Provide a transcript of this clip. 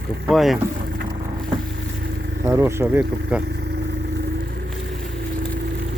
Копаємо. Хороша викопка.